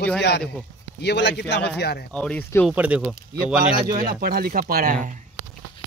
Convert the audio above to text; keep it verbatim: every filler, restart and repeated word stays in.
जो है ना देखो ये वाला कितना होशियार है, और इसके ऊपर देखो ये पाड़ा जो है ना पढ़ा लिखा पाड़ा है।